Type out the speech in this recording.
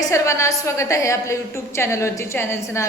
सर्वांना स्वागत आहे आपल्या यूट्यूब चॅनलवरती. चॅनलचं नाव.